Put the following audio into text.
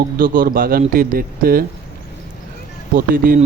মুগ্ধকর বাগানটি দেখতে প্রতিদিন।